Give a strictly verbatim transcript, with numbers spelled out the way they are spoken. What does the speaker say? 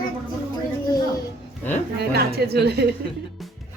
হ্যাঁ। গাছে ঝুলে।